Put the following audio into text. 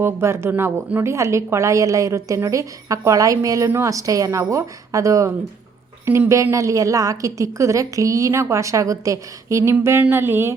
ಹೋಗಬಾರ್ದು ನಾವು. ನೋಡಿ, ಅಲ್ಲಿ ಕೊಳಾಯಿ ಎಲ್ಲ ಇರುತ್ತೆ ನೋಡಿ, ಆ ಕೊಳಾಯಿ ಮೇಲೂ ಅಷ್ಟೇ ನಾವು ಅದು ನಿಂಬೆಹಣ್ಣಲ್ಲಿ ಎಲ್ಲ ಹಾಕಿ ತಿಕ್ಕಿದ್ರೆ ಕ್ಲೀನಾಗಿ ವಾಶ್ ಆಗುತ್ತೆ. ಈ ನಿಂಬೆಹಣ್ಣಲ್ಲಿ.